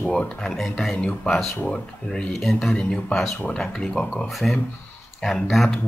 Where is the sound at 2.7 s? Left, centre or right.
Centre.